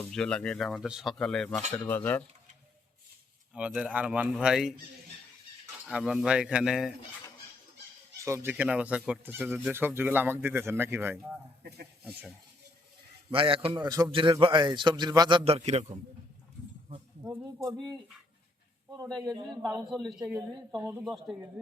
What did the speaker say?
সবজিও লাগে। এটা আমাদের সকালে মাছের বাজার। আমাদের আরমান ভাই এখানে সবজি কেনা বেচা করতেছে। যদি সবজিগুলো আমাকে দিতেছেন নাকি ভাই? আচ্ছা ভাই, এখন সবজির বাজার দর কিরকম? সবজি কপি 15 টাকা কেজি, বাগুন 40 টাকা কেজি, টমেটো 10 টাকা কেজি।